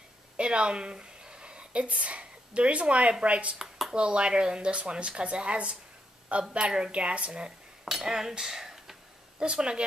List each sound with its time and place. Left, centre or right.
0.4 s a woman's voice: right
3.5 s a sound: centre
3.9 s speech: right
7.8 s speech: centre